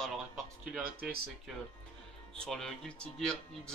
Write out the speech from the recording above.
Alors la particularité, c'est que sur le Guilty Gear X.